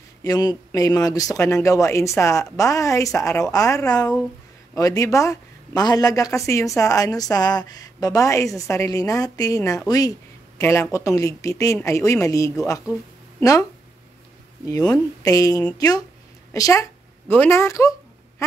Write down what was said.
Yung may mga gusto ka nang gawain sa bahay, sa araw-araw. O, di ba? Mahalaga kasi yung sa ano, sa babae, sa sarili natin na, uy, kailangan ko tong ligpitin. Ay, uy, maligo ako. No? Yun, thank you. Siya, go na ako.